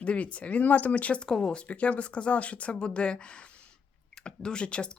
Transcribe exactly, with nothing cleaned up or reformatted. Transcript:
Дивіться, він матиме частковий успіх. Я би сказала, що це буде дуже частково.